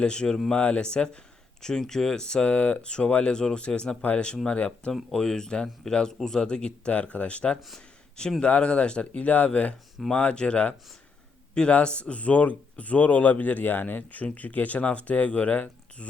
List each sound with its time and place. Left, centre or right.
0.0 s speech: centre
5.1 s speech: centre; by 16.0 s left